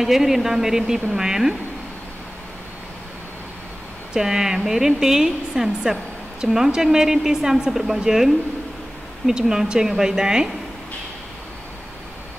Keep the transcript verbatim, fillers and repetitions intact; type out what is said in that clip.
យើងរៀនដល់មេរៀនទីប៉ុន្មាន? ចា មេរៀនទីសាមសិប។ ចំណងជើងមេរៀនទីសាមសិបរបស់យើងមានចំណងជើងអ្វីដែរ?